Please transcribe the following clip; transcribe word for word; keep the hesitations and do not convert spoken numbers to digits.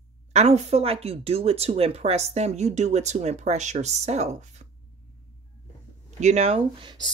I don't feel like you do it to impress them. You do it to impress yourself. You know?